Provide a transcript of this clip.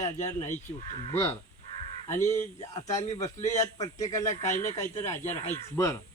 आजार नाहीच होतो. आणि आता आम्ही बसलो यात प्रत्येकाला काही ना काहीतरी आजार आहेच.